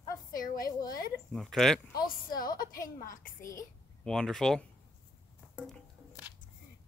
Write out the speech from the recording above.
A fairway wood. Okay. Also a Ping Moxie. Wonderful.